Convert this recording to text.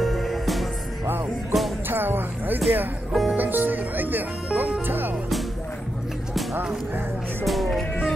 Wow, Ngong Tower right there. Hope you can see right there. Ngong Tower. Wow, so.